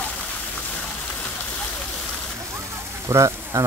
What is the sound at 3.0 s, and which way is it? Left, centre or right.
Frying, right.